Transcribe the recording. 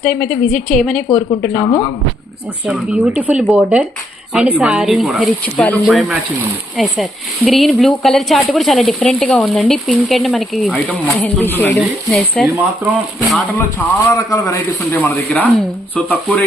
Time అయితే visit చేయమని కోరుకుంటున్నాము. Sir, beautiful border and saree rich పల్లు. మ్యాచింగ్ ఉంది. Yes sir, green blue colour chart కూడా చాలా డిఫరెంట్ గా ఉందండి. పింక్ అండ్ మనకి ఐటమ్ మస్తు మెహందీ షేడ్. ఉంటుందండి. Yes sir. ఇది మాత్రం కాటన్ లో చాలా రకాల వెరైటీస్ ఉంటాయి మన దగ్గర. సో తక్కువ.